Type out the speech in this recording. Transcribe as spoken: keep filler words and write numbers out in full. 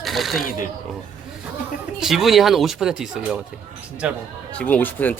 멋쟁이들. 어. 지분이 한 오십 퍼센트 있어, 이 형한테. 진짜로. 지분 오십 퍼센트.